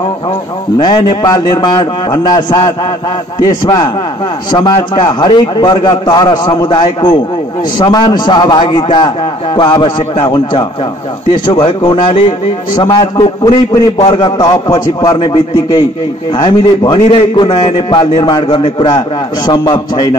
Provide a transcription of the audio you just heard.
नयाँ नेपाल निर्माण भन्नासाथ त्यसमा समाजका हरेक वर्ग, तह र समुदायको समान सहभागिताको आवश्यकता हुन्छ। त्यसो भएको हुनाले समाजको कुनै पनि वर्ग तह पछि पर्ने बित्तिकै हामीले भनिरहेको नयाँ नेपाल निर्माण गर्ने कुरा सम्भव छैन।